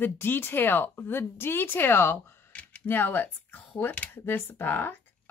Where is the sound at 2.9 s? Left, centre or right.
Left.